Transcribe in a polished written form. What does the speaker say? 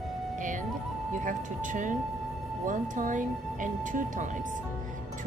And you have to turn one time and two times.